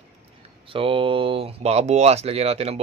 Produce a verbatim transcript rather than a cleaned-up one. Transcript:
So, baka bukas lagyan natin ng